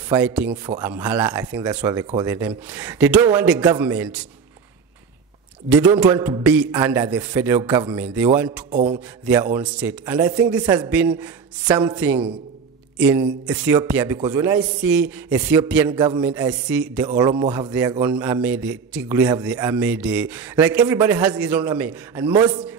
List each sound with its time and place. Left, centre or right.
0.1 s a man's voice: centre
5.7 s a man's voice: centre
8.5 s speech: right
9.2 s a man's voice: centre